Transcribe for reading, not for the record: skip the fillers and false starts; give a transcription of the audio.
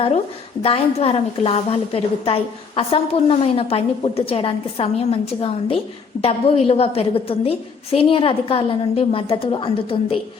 దాని ద్వారా మీకు లాభాలు పెరుగుతాయి. అసంపూర్ణమైన పని పూర్తి చేయడానికి సమయం మంచిగా ఉంది. డబ్బు విలువ పెరుగుతుంది. సీనియర్ అధికారుల నుండి మద్దతు అందుతుంది.